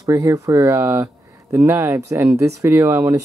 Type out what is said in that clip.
We're here for the knives, and this video I want to